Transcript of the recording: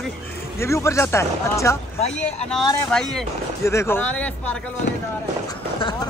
ये भी ऊपर जाता है। अच्छा भाई ये अनार है भाई, ये देखो अनार है, स्पार्कल वाले अनार है। और।